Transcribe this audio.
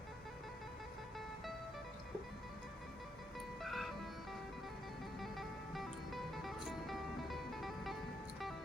(no speech)